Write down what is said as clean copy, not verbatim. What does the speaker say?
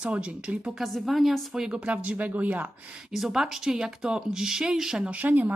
Co dzień, czyli pokazywania swojego prawdziwego ja. I zobaczcie, jak to dzisiejsze noszenie